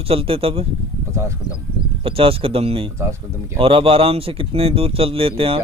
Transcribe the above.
चलते तब? 50 कदम। 50 कदम में। 50 कदम। और अब आराम से कितने दूर चल लेते हैं आप?